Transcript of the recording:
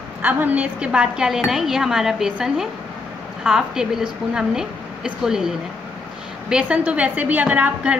अब हमने इसके बाद क्या लेना है, ये हमारा बेसन है, 1/2 टेबल स्पून हमने इसको ले लेना है। बेसन तो वैसे भी अगर आप घर